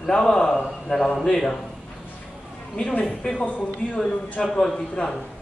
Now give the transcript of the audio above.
Lava la lavandera. Mira un espejo fundido en un charco de alquitrán.